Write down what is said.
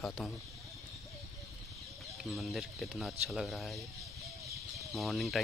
दिखाता हूँ कि मंदिर कितना अच्छा लग रहा है। Morning time.